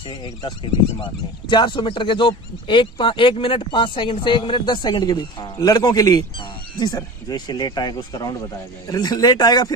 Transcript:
से 1:10 के बीच मारनी है। 400 मीटर के जो 1 मिनट 5 सेकंड से 1 मिनट 10 सेकंड के बीच। हाँ। लड़कों के लिए। हाँ। जी सर। जो इससे लेट आएगा उसका राउंड बताया जाएगा। लेट आएगा फिर।